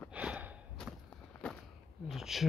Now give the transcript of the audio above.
There's a